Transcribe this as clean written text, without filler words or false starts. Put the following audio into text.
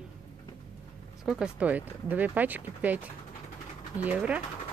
Сколько стоит? Две пачки 5 евро.